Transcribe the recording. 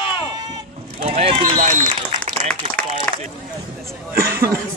No, happy lineman.